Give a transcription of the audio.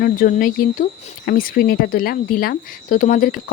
জন্যই কিন্তু আমি স্ক্রিনে এটা দিলাম। তো তোমাদের।